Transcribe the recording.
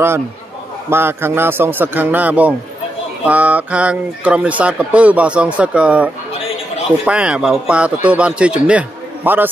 ច្រើនបាទខាងណាសងសឹកខាងណាបងបាទខាងក្រុមនេសាទកពើបាទសងសឹកពូប៉ាបាទពូប៉ាទទួលបានជ័យជំនះបាទ។